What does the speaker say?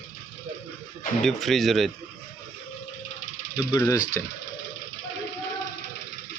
Deep freezer आहेत, जबरदस्त आहे.